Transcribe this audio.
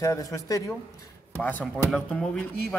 Sea de su estéreo, pasan por el automóvil y van.